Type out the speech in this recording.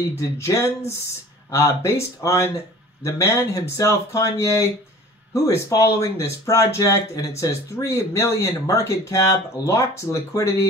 Degens, based on the man himself, Kanye, who is following this project, and it says 3 million market cap, locked liquidity.